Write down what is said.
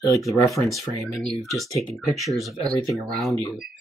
like the reference frame, and you've just taken pictures of everything around you.